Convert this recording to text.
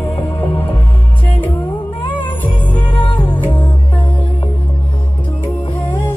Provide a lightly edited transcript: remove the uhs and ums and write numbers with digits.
चलूं मैं जिस राह पर तू है।